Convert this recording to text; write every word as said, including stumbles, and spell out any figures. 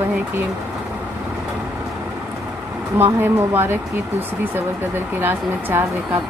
है कि माह मुबारक की दूसरी शब कदर की रात में चार रकात।